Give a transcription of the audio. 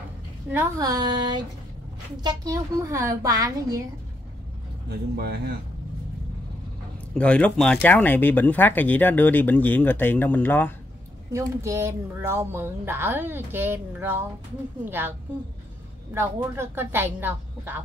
Nó hơi chắc nó cũng hơi ba nó vậy đó. Rồi trong ba ha. Rồi lúc mà cháu này bị bệnh phát cái gì đó đưa đi bệnh viện rồi tiền đâu mình lo? Nhung chị em lo mượn đỡ, chị em lo giờ đâu có tiền đâu cậu.